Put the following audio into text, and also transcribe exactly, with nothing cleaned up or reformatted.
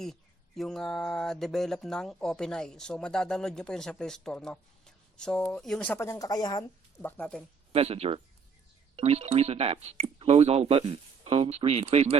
Yung uh, develop ng OpenEye. So, madadownload nyo po yun sa Play Store, no? So, yung isa pa niyang kakayahan, back natin. Messenger. Re- recent apps. Close all button. Home screen. Face.